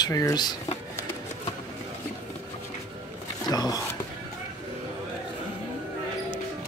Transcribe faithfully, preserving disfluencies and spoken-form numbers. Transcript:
Figures. Oh.